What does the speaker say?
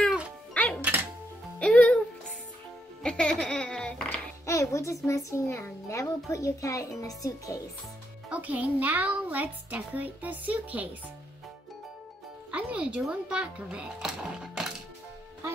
Oops. Hey, we're just messing around. Never put your cat in a suitcase. Okay, now let's decorate the suitcase. I'm going to do one back of it. I